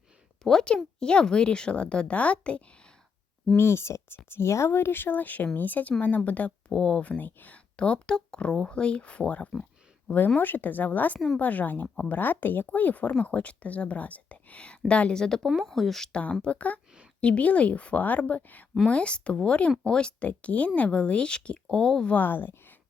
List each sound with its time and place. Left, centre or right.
0.4 s speech: centre
3.5 s speech: left
6.7 s speech: centre
7.2 s speech: left
7.8 s speech: centre
10.2 s speech: left
15.4 s speech: centre
16.4 s speech: left
22.1 s speech: left